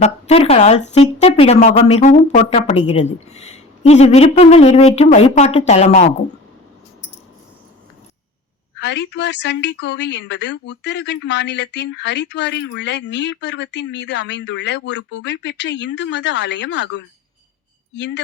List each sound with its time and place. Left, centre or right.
0.0 s speech: left
8.8 s a woman's voice: left